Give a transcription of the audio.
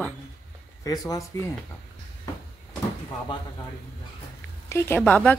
Face wash किए हैं का? बाबा का गाड़ी में जाता है। ठीक है, बाबा।